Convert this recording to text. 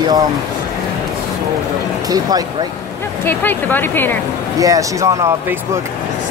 Kay Pike, right? Yep, Kay Pike, the body painter. Yeah, she's on Facebook.